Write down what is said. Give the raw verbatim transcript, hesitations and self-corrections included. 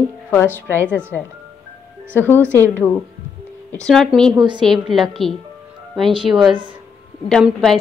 First prize as well. So who saved who? It's not me who saved Lucky when she was dumped by.